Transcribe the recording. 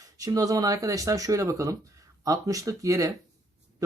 Şimdi o zaman arkadaşlar şöyle bakalım. 60'lık yere